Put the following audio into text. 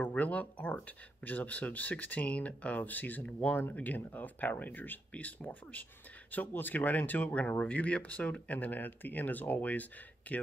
Gorilla Art, which is episode 16 of season 1, again, of Power Rangers Beast Morphers. So let's get right into it. We're going to review the episode, and then at the end, as always, give